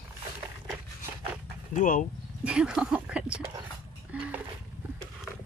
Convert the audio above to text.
Duaw. Ewan ko dyan.